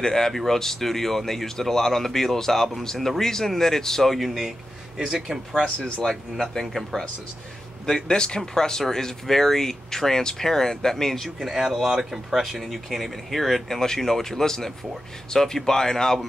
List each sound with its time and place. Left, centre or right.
0.0 s speech: centre
4.4 s a man's voice: centre
5.5 s speech: centre
11.3 s speech: centre